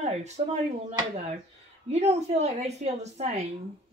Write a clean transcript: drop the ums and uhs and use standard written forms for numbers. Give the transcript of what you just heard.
Somebody will know, though. You don't feel like they feel the same.